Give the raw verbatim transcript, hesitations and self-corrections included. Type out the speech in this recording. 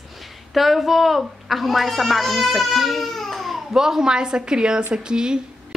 Então eu vou arrumar essa bagunça aqui, vou arrumar essa criança aqui.